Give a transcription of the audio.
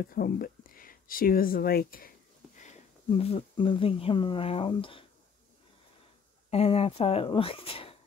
Home, but she was like moving him around, and I thought it looked